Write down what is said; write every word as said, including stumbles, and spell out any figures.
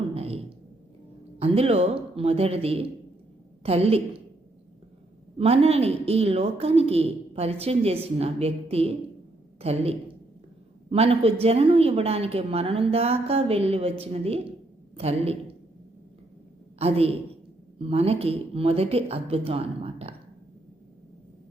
ఉన్నాయి. అందులో మొదటిది తల్లి. మనల్ని ఈ లోకానికి పరిచయం చేసిన వ్యక్తి తల్లి. మనకు జననం ఇవ్వడానికి మరణం దాకా వెళ్ళి వచ్చినది తల్లి. అది మనకి మొదటి అద్భుతం అన్నమాట.